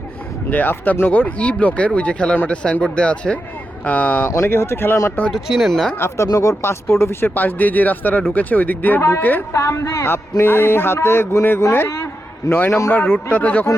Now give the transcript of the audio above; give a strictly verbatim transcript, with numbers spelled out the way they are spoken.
যে আফতাবনগর ই ব্লকের ওই যে খেলার মাঠের সাইনবোর্ড দেওয়া আছে। অনেকে হচ্ছে খেলার মাঠটা হয়তো চিনেন না। আফতাবনগর পাসপোর্ট অফিসের পাশ দিয়ে যে রাস্তাটা ঢুকেছে ওই দিক দিয়ে ঢুকে আপনি হাতে গুনে গুনে নয় নম্বর রুটটাতে যখন।